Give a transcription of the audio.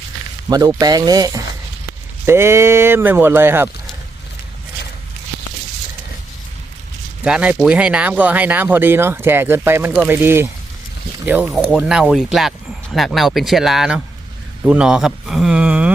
มาดูแปลงนี้ เต็มไปหมดเลยครับ การให้ปุ๋ยให้น้ำก็ให้น้ำพอดีเนาะแฉะเกินไปมันก็ไม่ดี เดี๋ยวโคนเน่าอีกรากเน่าเป็นเชื้อราเนาะ ดูหนอครับ